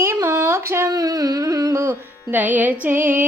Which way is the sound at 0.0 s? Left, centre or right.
Right.